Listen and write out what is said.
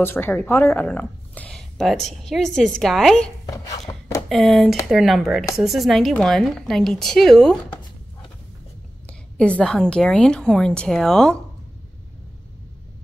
For Harry Potter, I don't know. But here's this guy, and they're numbered. So this is 91. 92 is the Hungarian Horntail.